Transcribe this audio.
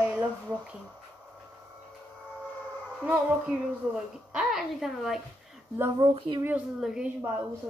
I love Rocky. Not Rocky Reels the location. I actually kind of like love Rocky Reels the location, but I also